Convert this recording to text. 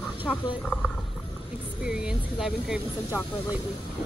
Chocolate experience because I've been craving some chocolate lately.